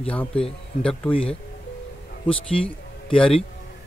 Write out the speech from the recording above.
यहाँ पे इंडक्ट हुई है, उसकी तैयारी।